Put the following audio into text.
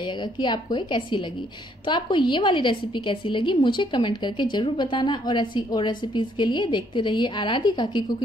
कि आपको ये कैसी लगी। तो आपको ये वाली रेसिपी कैसी लगी मुझे कमेंट करके ज़रूर बताना, और ऐसी और रेसिपीज़ के लिए देखते रहिए आराधिका की कुकिंग।